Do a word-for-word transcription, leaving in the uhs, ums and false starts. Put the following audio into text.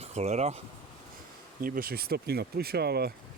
Cholera. Niby sześć stopni na plusie, ale